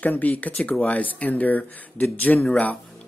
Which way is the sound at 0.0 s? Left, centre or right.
Left.